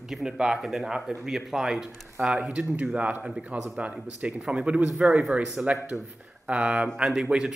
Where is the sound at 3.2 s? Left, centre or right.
Centre.